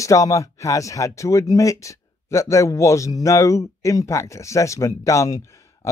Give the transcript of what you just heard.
Starmer has had to admit that there was no impact assessment done.